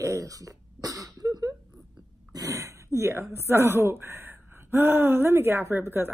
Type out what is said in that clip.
Ashy. Yeah, so let me get out here because